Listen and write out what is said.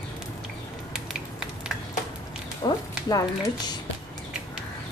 और लाल मिर्च।